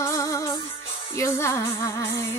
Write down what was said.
Your life.